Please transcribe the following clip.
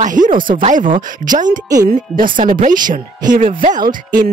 Hero survivor, joined in the celebration. He reveled in